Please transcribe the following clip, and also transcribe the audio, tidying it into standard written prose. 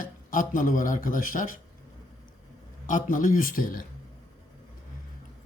Atnalı var arkadaşlar. Atnalı 100 TL.